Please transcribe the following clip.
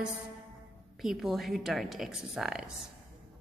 People who don't exercise.